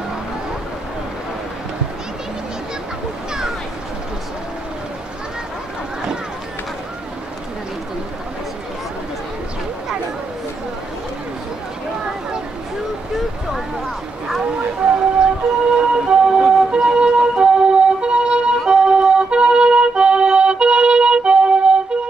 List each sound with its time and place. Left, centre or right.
14.4 s emergency vehicle: right
18.7 s music: centre